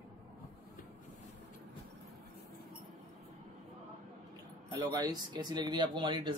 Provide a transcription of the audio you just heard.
Hello guys, कैसी लग रही है आपको हमारी?